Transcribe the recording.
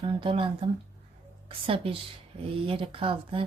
Dolandım. Kısa bir yeri kaldı.